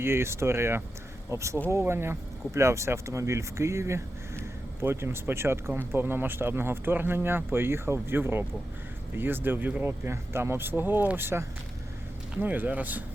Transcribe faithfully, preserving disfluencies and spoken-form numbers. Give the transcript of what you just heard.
Є історія обслуговування. Куплявся автомобіль в Києві. Потім з початком повномасштабного вторгнення поїхав в Європу. Їздив в Європі, там обслуговувався. Ну і зараз.